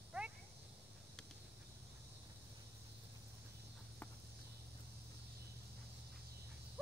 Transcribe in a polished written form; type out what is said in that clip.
Break.